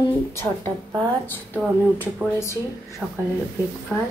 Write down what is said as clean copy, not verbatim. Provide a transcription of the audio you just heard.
6:05, তো আমি উঠে পড়েছি সকালের ব্রেকফাস্ট।